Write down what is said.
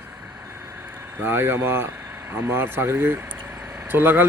তাই আমার চাকরি চলাকালীন।